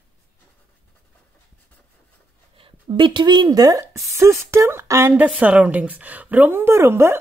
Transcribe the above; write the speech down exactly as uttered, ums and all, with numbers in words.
Between the system and the surroundings. ரொம்ப ரொம்ப.